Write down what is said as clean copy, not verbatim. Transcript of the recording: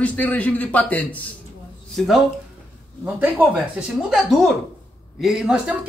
Isso tem regime de patentes. Senão, não tem conversa. Esse mundo é duro. E nós temos que